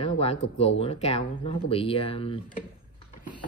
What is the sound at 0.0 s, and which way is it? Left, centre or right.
Speech, centre.